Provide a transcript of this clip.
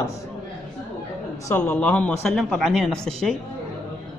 صلى اللهم وسلم. طبعا هنا نفس الشيء.